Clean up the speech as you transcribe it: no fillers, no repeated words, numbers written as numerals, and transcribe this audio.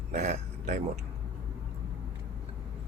นะฮะได้หมด